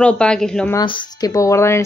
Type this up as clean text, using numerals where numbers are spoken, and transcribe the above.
Ropa, que es lo más que puedo guardar en el